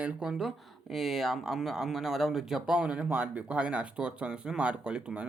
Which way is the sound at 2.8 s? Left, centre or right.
Centre.